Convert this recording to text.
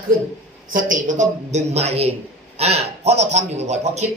ขึ้น สติมันก็ดึงมาเอง เพราะเราทำอยู่บ่อยๆพอคิด